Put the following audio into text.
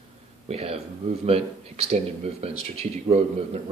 We have movement, extended movement, strategic road movement,